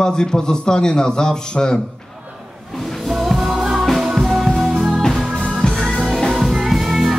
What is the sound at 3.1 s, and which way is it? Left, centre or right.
Music, centre.